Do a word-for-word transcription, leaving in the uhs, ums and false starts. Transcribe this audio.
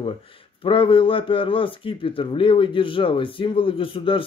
В правой лапе орла скипетр, в левой держава, символы государства.